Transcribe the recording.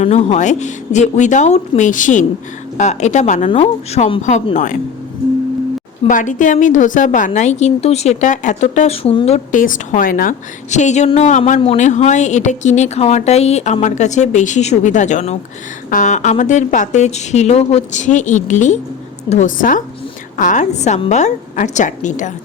হয় যে without machine এটা বানানো সম্ভব নয়। বাড়িতে আমি ধোসা বানাই, কিন্তু সেটা এতটা সুন্দর টেস্ট হয় না, সেই জন্য আমার মনে হয় এটা কিনে খাওয়াটাই আমার কাছে বেশি সুবিধাজনক। আমাদের পাতে ছিল হচ্ছে ইডলি, ধোসা আর সাম্বার আর চাটনিটা।